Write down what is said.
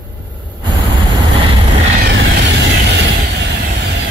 (no speech)